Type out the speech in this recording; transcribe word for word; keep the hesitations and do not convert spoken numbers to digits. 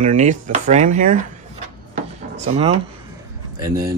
Underneath the frame here, somehow. And then.